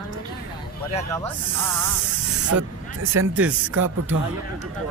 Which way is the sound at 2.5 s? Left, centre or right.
Right.